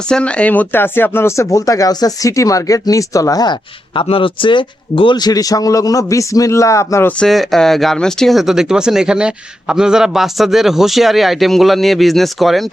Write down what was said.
পাচ্ছেন এই মুহূর্তে আছি আপনার হচ্ছে ভুলতা গাউসিয়া সিটি মার্কেট নিচতলা, হ্যাঁ, আপনার হচ্ছে গোল সিঁড়ি সংলগ্ন বিসমিল্লাহ আপনার হচ্ছে গার্মেন্টস, ঠিক আছে। তো দেখতে পাচ্ছেন এখানে আপনারা যারা বাচ্চাদের হোশিয়ারি আইটেমগুলো নিয়ে বিজনেস করেন,